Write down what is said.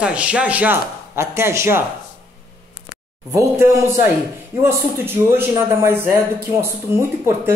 Já já, até já. Voltamos aí. E o assunto de hoje nada mais é do que um assunto muito importante.